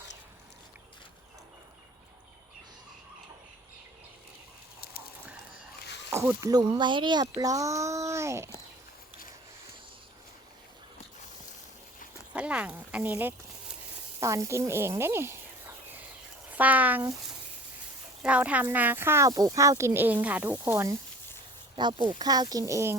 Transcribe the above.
ขุดหลุมไว้เรียบร้อย ฝรั่งอันนี้เล็กตอนกินเองได้นี่ ฟาง เราทำนาข้าวปลูกข้าวกินเองค่ะทุกคน เราปลูกข้าวกินเอง